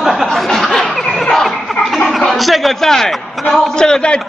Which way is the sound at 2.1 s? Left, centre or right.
Centre.